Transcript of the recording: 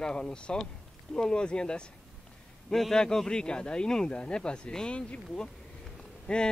Gravar no sol, numa luazinha dessa. Não tá complicado, aí não dá, né, parceiro? Bem de boa. É.